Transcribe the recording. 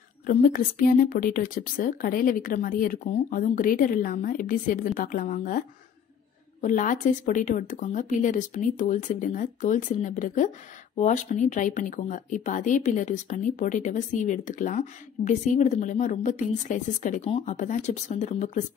ரொம்ப கிறிஸ்பியான potato chips கடையில் விற்கிற மாதிரியே இருக்கும். அதுவும் கிரேட்டர் இல்லாமல் எப்படி செய்கிறதுன்னு பார்க்கலாம் வாங்க. ஒரு large size potato எடுத்துக்கோங்க. பீலர் யூஸ் பண்ணி தோல் சீவிடுங்க. தோல் சீவின பிறகு வாஷ் பண்ணி ட்ரை பண்ணிக்கோங்க. இப்போ அதே பீலர் யூஸ் பண்ணி பொட்டேட்டோவை சீவி எடுத்துக்கலாம். இப்படி சீவுறது மூலயமா ரொம்ப தின் ஸ்லைசஸ் கிடைக்கும். அப்போ தான் சிப்ஸ் வந்து ரொம்ப கிறிஸ்பி.